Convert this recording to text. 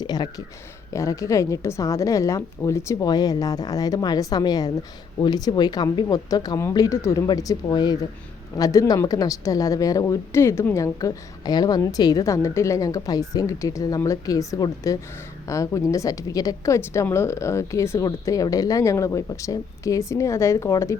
ഇറക്കി. ഇറക്കി കഴിഞ്ഞിട്ട് സാധനം എല്ലാം ഒലിച്ച് പോയതല്ലാതെ, അതായത് മഴ സമയമായിരുന്നു, ഒലിച്ച് പോയി കമ്പി മൊത്തം കംപ്ലീറ്റ് തുരുമ്പടിച്ച് പോയത്. അതും നമുക്ക് നഷ്ടമല്ലാതെ വേറെ ഒരു ഇതും ഞങ്ങൾക്ക് അയാൾ വന്ന് ചെയ്ത് തന്നിട്ടില്ല. ഞങ്ങൾക്ക് പൈസയും കിട്ടിയിട്ടില്ല. നമ്മൾ കേസ് കൊടുത്ത് കുഞ്ഞിന്റെ സർട്ടിഫിക്കറ്റൊക്കെ വെച്ചിട്ട് നമ്മൾ കേസ് കൊടുത്ത് എവിടെയെല്ലാം ഞങ്ങൾ പോയി. പക്ഷേ കേസിന്, അതായത് കോടതി.